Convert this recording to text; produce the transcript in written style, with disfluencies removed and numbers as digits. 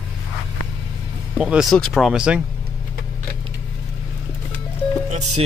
Well, this looks promising. Let's see